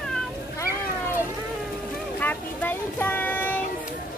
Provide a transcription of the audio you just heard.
Hi! Happy Valentine's!